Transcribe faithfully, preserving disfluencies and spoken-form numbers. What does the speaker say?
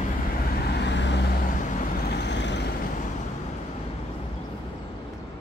(no speech)